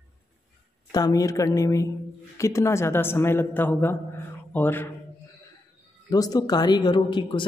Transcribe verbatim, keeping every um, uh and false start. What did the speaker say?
तामीर करने में कितना ज़्यादा समय लगता होगा। और दोस्तों कारीगरों की कुशल।